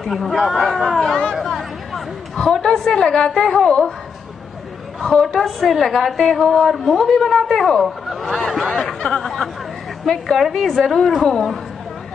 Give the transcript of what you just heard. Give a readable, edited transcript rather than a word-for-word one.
हूँ। होठों से लगाते हो, होठों से लगाते हो और मुंह भी बनाते हो। मैं कड़वी ज़रूर हूँ।